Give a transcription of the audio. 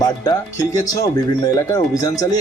বাড্ডা, খিলক্ষেত সহ বিভিন্ন এলাকায় অভিযান চালিয়ে।